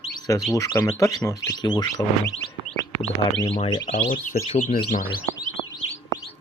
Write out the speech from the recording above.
Це з вушками точно, ось такі вушка воно тут гарні має, а от за чуб не знаю.